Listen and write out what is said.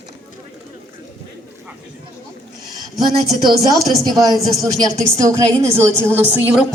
12-го завтра співають заслужені артисти України, золоті голоси Європи.